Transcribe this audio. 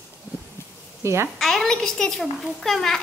Ja? Eigenlijk is dit voor boeken, maar